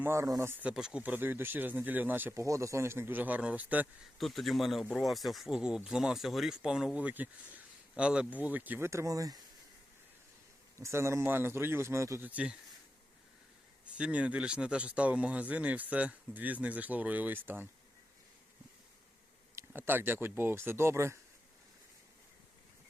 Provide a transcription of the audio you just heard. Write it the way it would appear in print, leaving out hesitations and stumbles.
Хмарно, у нас це пашку передають дощі, вже з неділі наче погода, соняшник дуже гарно росте. Тут тоді в мене оборвався, зламався горіх, впав на вулики, але вулики витримали. Все нормально, зроїлись в мене тут ці сім'ї, не дивлячись на те, що ставив магазини і все, дві з них зайшло в ройовий стан. А так, дякувати Богу, все добре.